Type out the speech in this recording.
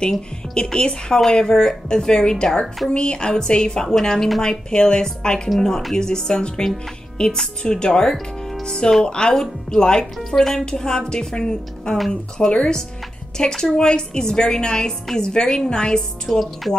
It is, however, very dark for me. I would say when I'm in my palest, I cannot use this sunscreen. It's too dark. So I would like for them to have different colors. Texture wise, it's very nice. It's very nice to apply.